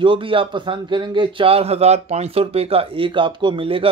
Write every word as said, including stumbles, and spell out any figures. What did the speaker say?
जो भी आप पसंद करेंगे चार हज़ार पाँच सौ रुपये का एक आपको मिलेगा।